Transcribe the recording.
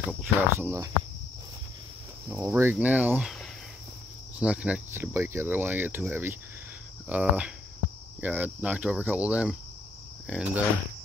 A couple traps on the old rig now. It's not connected to the bike yet. I don't want to get too heavy. Yeah, I knocked over a couple of them, and